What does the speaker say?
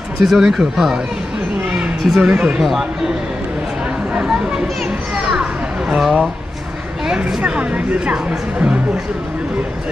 其实有点可怕欸，其实有点可怕。好。哎，这个好难找。嗯。